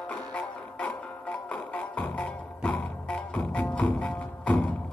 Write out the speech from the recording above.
(no speech)